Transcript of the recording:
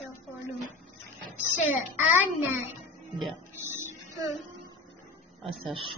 Ս, Ա, Ն։ Դե։ Ասա։